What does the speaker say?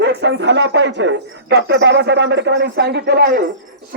एक संघ झाला पाहिजे. डॉक्टर बाबासाहेब आंबेडकरांनी सांगितलेलं आहे.